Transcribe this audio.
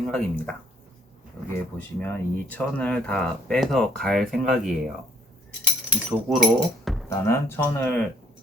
생각입니다. 여기에 보시면 이 천을 다 빼서 갈 생각이에요. 이 도구로 일단은 천을